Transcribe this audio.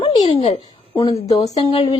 இருங்கள். உனது தோஷங்கள்.